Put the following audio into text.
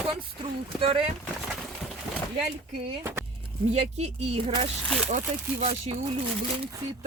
Конструктори, ляльки, м'які іграшки, отакі ваші улюбленці.